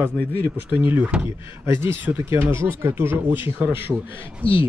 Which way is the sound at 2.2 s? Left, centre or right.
Right.